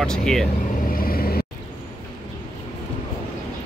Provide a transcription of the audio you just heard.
Here.